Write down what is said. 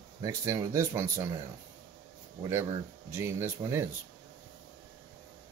Mixed in with this one somehow. Whatever gene this one is.